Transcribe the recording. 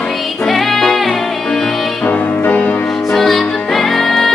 Every day. So let the